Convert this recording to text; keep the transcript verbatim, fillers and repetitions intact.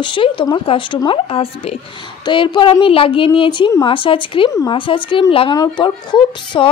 অবশ্যই তোমার কাস্টমার আসবে। তো এরপর আমি লাগিয়ে নিয়েছি massage cream. Massage cream লাগানোর পর খুব সফট।